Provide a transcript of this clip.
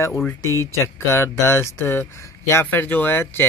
उल्टी, चक्कर, दस्त या फिर जो है।